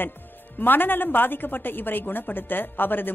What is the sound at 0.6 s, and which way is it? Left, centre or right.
A woman's voice, left.